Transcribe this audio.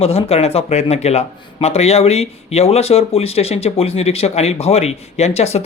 आत्मदहन करण्याचा प्रयत्न केला. मात्र यावेळी येवला शहर पोलीस स्टेशनचे पोलीस निरीक्षक अनिल भवारी यांच्या.